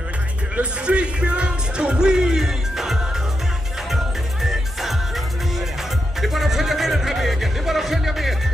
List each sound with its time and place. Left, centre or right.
0.6 s speech: right
3.9 s music: centre
6.2 s music: centre